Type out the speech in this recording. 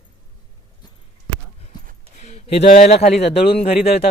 हे दळायला खाली जा, दळून घरी दळता.